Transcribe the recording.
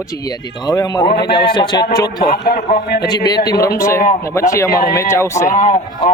પહોંચી ગયા છીએ. તો હવે અમારો મેચ આવશે છે ચોથો. હજી બે ટીમ રમશે ને પછી અમારો મેચ આવશે.